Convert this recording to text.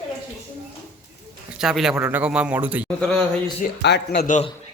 ચા પી લે ફટાફટ, નકર મારે મોડું થઈ ગયું. તો થઈ જશે 8:10.